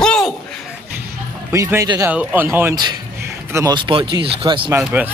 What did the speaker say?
Oh! We've made it out unharmed for the most part. Jesus Christ, I'm out of breath.